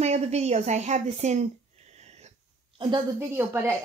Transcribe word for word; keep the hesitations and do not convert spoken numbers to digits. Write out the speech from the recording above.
My other videos, I have this in another video, but I,